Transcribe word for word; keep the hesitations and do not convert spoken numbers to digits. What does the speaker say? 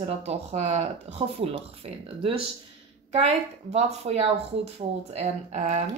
Dat toch uh, gevoelig vinden. Dus kijk wat voor jou goed voelt en uh,